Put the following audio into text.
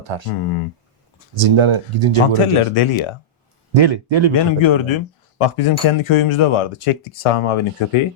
Atar. Zindana gidince göreceğiz. Panterler deli ya. Deli, deli bir Benim köpek. gördüğüm, bak bizim kendi köyümüzde vardı. Çektik Sami abinin köpeği.